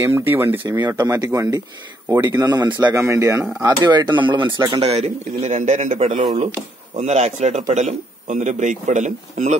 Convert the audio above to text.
AMT വണ്ടി, semi automatic വണ്ടി ഓടിക്കുന്നതെന്ന് മനസ്സിലാക്കാൻ വേണ്ടിയാണ്. ആദ്യമായിട്ട് നമ്മൾ മനസ്സിലാക്കേണ്ട കാര്യം, ഇതിന് രണ്ടേ രണ്ട് പെഡലേ ഉള്ളൂ. ഒന്നൊരു ആക്സിലേറ്റർ പെഡലും ഒന്നൊരു ബ്രേക്ക് പെഡലും. നമ്മൾ